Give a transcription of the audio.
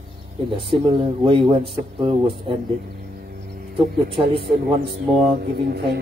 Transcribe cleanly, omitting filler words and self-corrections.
In a similar way, when supper was ended, he took the chalice and once more giving thanks.